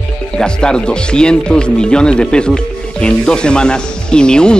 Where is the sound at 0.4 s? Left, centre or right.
Left.